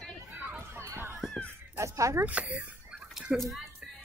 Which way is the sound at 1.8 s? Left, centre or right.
Right.